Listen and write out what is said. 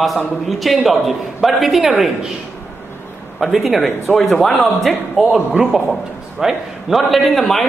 Sambuddha, you change the object, but within a range. But within a range. So it's one object or a group of objects, right? Not letting the mind